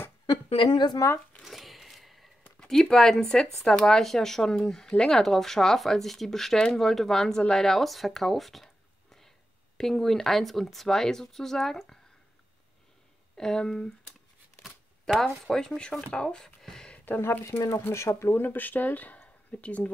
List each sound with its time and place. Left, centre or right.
1.0 s speech: left
1.4 s a sound: centre
2.6 s speech: centre
9.8 s speech: centre
13.4 s speech: centre
15.1 s speech: centre
17.2 s speech: left